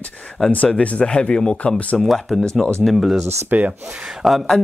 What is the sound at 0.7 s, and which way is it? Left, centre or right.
Speech, left.